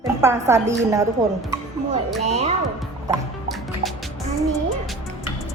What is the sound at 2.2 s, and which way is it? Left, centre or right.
Speech, right.